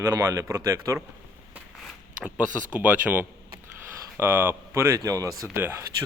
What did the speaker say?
Нормальний протектор. По соску бачимо. Передня у нас іде.